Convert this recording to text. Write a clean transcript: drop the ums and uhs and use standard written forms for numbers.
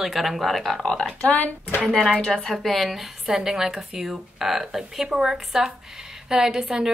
Really good. I'm glad I got all that done. And then I just have been sending like a few like paperwork stuff that I had to send